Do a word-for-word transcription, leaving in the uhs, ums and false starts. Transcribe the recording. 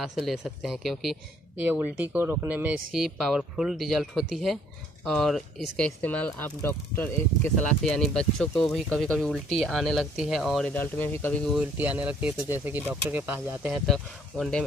से ले सकते हैं, क्योंकि ये उल्टी को रोकने में इसकी पावरफुल रिजल्ट होती है। और इसका इस्तेमाल आप डॉक्टर के सलाह से, यानी बच्चों को भी कभी कभी उल्टी आने लगती है और एडल्ट में भी कभी कभी उल्टी आने लगती है, तो जैसे कि डॉक्टर के पास जाते हैं तो ओंडेम।